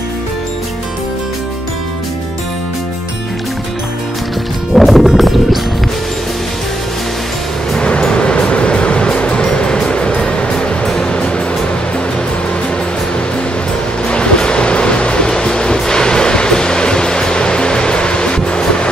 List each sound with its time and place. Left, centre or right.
4.7 s music: centre
7.7 s music: left
14.0 s music: left